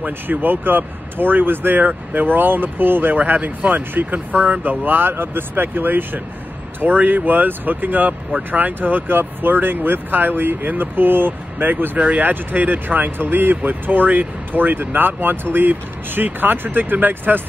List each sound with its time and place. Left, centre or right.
0.0 s speech: right
3.2 s speech: right